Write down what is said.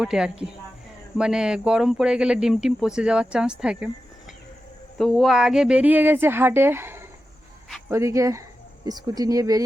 ওঠে আর কি, মানে গরম পড়ে গেলে ডিম টিম পচে যাওয়ার চান্স থাকে। তো ও আগে বেরিয়ে গেছে হাটে, ওদিকে স্কুটি নিয়ে বেরিয়ে।